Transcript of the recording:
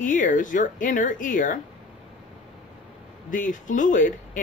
Ears, your inner ear, the fluid.